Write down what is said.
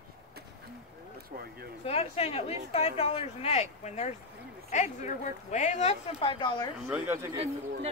That's why I get them. So that's saying at least $5 an egg when there's eggs that are worth way less than $5. You really gotta take it.